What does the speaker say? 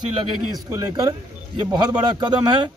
लगेगी इसको लेकर। ये बहुत बड़ा कदम है।